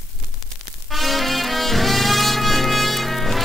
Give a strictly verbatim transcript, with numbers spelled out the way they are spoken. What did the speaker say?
(no speech)